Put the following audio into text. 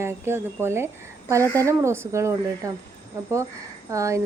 അതുപോലെ പലതരം റോസുകളും ഉണ്ട് കേട്ടോ. അപ്പോൾ.